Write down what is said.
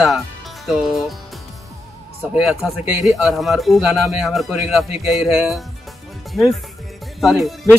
तो सभी अच्छा से कही रही और हमार वो गाना में हमार कोरियोग्राफी कही रहे मिस।